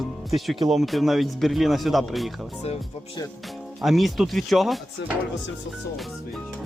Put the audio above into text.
1000 кілометрів навіть з Берліна сюди приїхали. Це взагалі. А міст тут від чого? А це Volvo 740 стоїть.